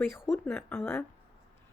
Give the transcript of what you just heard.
Й худне, але.